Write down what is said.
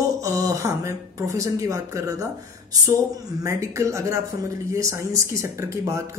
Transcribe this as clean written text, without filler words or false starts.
हाँ, मैं प्रोफेशन की बात कर रहा था। सो मेडिकल, अगर आप समझ लीजिए साइंस की सेक्टर की बात।